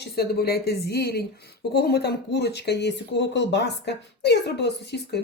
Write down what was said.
Сюди додавайте зелень, у кого там курочка є, у кого колбаска. Ну, я зробила сосискою.